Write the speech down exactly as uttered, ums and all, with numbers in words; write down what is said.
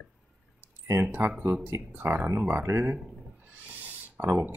앤타크티카라는 말을 알아볼게요.